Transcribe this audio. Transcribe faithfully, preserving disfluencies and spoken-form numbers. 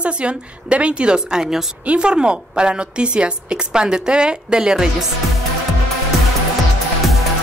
De veintidós años. Informó para Noticias Expande T V, Delia Reyes.